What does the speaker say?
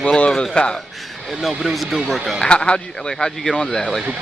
A little over the top. No, but it was a good workout. How'd you get onto that? Like, who